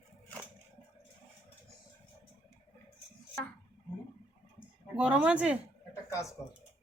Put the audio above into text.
গরম আছে। একটা কাজ কর।